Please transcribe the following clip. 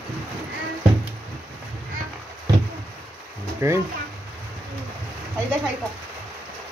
Ok. Ahí deja, hijo.